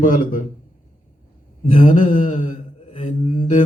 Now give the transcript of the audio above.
കാലത്ത്? ഞാൻ എന്റെ